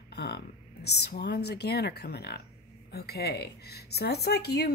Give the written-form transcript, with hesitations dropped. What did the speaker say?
The swans again are coming up. Okay, so that's like you